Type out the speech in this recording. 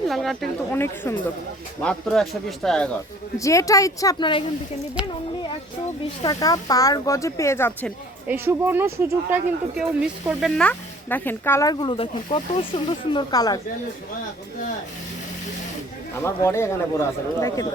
লাল কালারটা কিন্তু অনেক সুন্দর। মাত্র 120 টাকা গজ। যেটা ইচ্ছা আপনারা এখান থেকে নেবেন, অনলি 120 টাকা পার গজে পেয়ে যাচ্ছেন। এই সুবর্ণ সুযোগটা কিন্তু কেউ মিস করবেন না। দেখেন কালারগুলো দেখেন কত সুন্দর সুন্দর কালার। আমার বডি এখানে পুরো আছে। দেখেন।